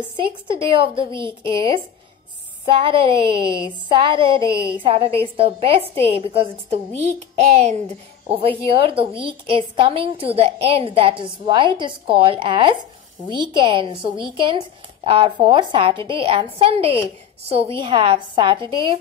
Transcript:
The sixth day of the week is Saturday. Saturday. Saturday is the best day because it's the weekend. Over here, the week is coming to the end. That is why it is called as weekend. So weekends are for Saturday and Sunday. So we have Saturday.